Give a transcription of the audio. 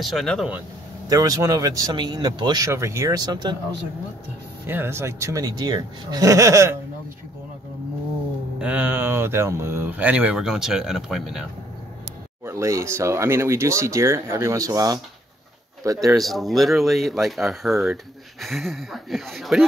I saw another one. There was one over somebody eating the bush over here or something. I was like, what the f? Yeah, that's like too many deer. Oh, God, now these people are not gonna move. Oh, they'll move. Anyway, we're going to an appointment now. Fort Lee. So, I mean, we do see deer every once in a while, but there's literally like a herd. What are you